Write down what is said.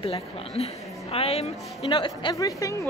Black one. You know, if everything